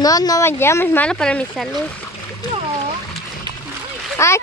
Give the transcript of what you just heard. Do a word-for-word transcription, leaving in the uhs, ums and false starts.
No, no vayamos, es malo para mi salud. No. Ay.